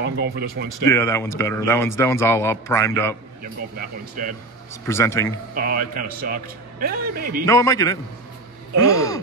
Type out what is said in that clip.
I'm going for this one instead. Yeah, that one's better. That one's all up, primed up. Yeah, I'm going for that one instead. It's presenting. It kind of sucked. Maybe. No, I might get it. Oh.